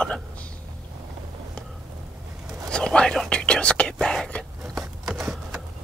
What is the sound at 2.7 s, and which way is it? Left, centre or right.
Whispering, centre.